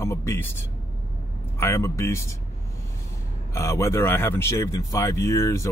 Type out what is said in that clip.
I'm a beast. I am a beast. Whether I haven't shaved in 5 years.